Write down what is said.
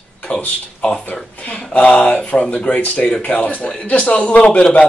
Coast author from the great state of California. Just a little bit about